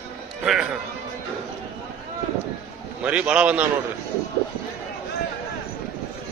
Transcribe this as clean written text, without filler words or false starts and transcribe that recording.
ಮರಿ ಭಾಳ ಬಂದಾವ ನೋಡ್ರಿ.